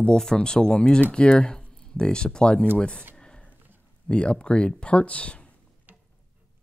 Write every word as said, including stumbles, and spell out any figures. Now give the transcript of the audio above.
From Solo Music Gear. They supplied me with the upgrade parts.